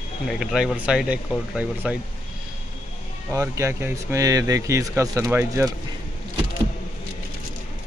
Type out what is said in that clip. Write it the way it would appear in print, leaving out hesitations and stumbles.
एक driver side, एक और ड्राइवर साइड। और क्या क्या इसमें, ये देखिए इसका सनवाइजर।